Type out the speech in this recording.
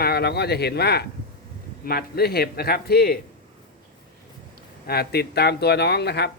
เราก็จะเห็นว่า หมัดหรือเห็บนะครับที่ ติดตามตัวน้องนะครับ